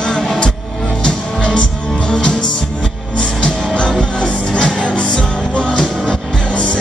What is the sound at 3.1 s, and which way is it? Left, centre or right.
Music, left.